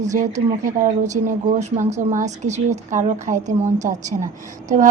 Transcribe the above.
যেহেতু মুখে কারো রুচি নেই, গোশ মাংস মাছ কিছুই কারো খাইতে মন চাচ্ছে না, তো।